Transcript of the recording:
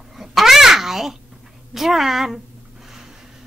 I, John.